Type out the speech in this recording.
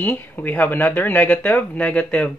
We have another negative, negative.